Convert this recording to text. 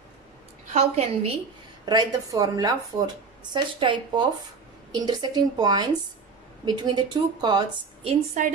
How can we write the formula for such type of intersecting points between the two chords inside